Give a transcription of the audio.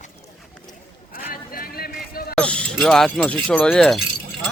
જો હાથનો સિસોડો છે.